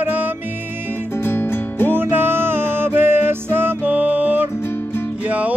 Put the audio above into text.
Mí una vez amor y a